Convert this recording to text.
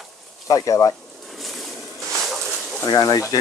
Take care, mate. And again, ladies and